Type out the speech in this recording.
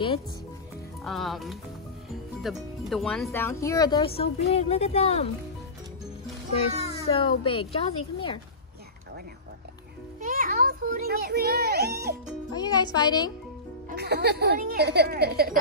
It. The ones down here, they're so big. Look at them. They're so big. Jazzy, come here. Yeah, I wanna hold it. Hey, I was holding it first. Are you guys fighting? I was holding it first.